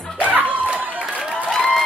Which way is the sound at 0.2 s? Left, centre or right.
Right.